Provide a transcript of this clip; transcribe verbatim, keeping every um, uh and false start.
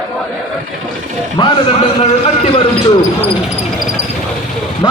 മാനദണ്ഡങ്ങൾ അട്ടിമറിച്ചു.